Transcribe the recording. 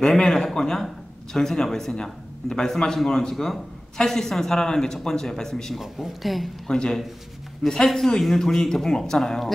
매매를 할 거냐, 전세냐 월세냐. 근데 말씀하신 거는 지금 살 수 있으면 살아라는 게 첫 번째 말씀이신 것 같고, 네. 그건 이제 근데 살 수 있는 돈이 대부분 없잖아요.